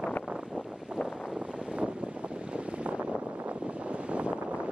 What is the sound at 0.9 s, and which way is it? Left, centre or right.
Boat, right.